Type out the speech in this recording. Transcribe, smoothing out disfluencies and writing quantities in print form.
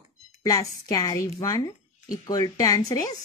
plus carry 1 equal to answer is.